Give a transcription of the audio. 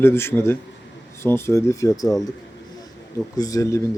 Bile düşmedi. Son söylediği fiyatı aldık. 950 bin.